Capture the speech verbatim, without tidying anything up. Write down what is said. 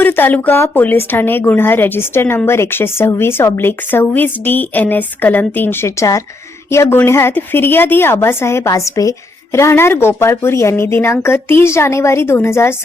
तालुका police Thane गुन्हा register number एकशे सव्वीस ऑब्लिक सव्वीस D N S कलम तीनशे चार या गुन्ह्यात फिर्यादी आबासाहेब आसबे, राहणार गोपाळपूर यांनी दिनांक तीस जानेवारी दोन हजार.